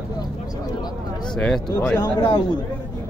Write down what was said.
Certo, olha. Bezerrão graúdo.